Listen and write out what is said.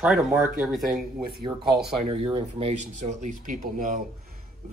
Try to mark everything with your call sign or your information so at least people know.